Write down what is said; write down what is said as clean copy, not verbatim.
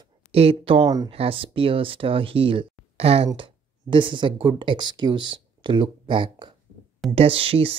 A thorn has pierced her heel, and this is a good excuse to look back. Does she